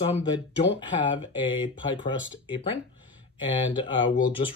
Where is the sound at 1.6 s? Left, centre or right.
Centre.